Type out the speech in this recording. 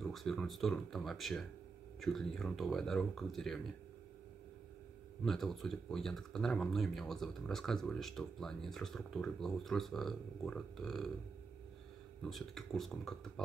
Вдруг свернуть в сторону, там вообще чуть ли не грунтовая дорога, как в деревне. Ну, это вот судя по Яндекс Панорамам, но и мне отзывы там рассказывали, что в плане инфраструктуры и благоустройства город, ну, все-таки Курск, он как-то.